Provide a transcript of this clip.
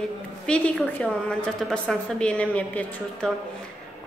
Vi dico che ho mangiato abbastanza bene, mi è piaciuto.